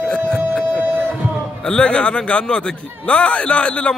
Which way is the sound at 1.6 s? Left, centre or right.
Centre.